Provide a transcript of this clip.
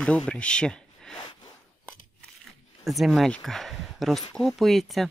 Добре, ще земелька розкопується.